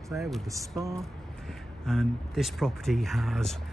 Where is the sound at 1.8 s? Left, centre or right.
Centre.